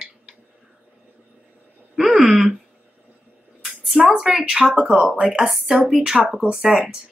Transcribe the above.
It smells very tropical, like a soapy tropical scent.